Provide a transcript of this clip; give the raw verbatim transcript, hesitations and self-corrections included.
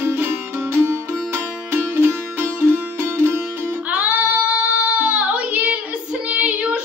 Ау, ел ісіне.